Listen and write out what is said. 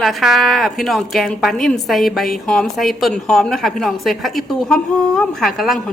ละค่ะพี่น้องแกงปลานิ่นใส่ใบหอมใส่ต้นหอมนะคะ พี่น้องใส่ผักอีตูหอมๆค่ะกำลัง